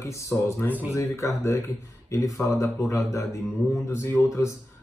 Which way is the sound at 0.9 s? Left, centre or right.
Left.